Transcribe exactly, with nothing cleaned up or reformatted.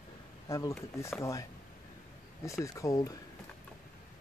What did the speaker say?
Have a look at this guy. This is called